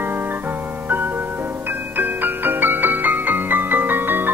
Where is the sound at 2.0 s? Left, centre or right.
Right.